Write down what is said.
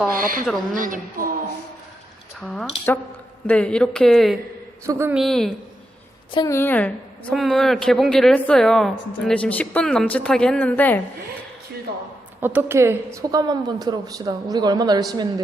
라푼젤 없는데. 자, 시작. 네, 이렇게 소금이 생일 선물 개봉기를 했어요. 근데 지금 10분 남짓하게 했는데 길다. 어떻게 소감 한번 들어봅시다. 우리가 얼마나 열심히 했는데.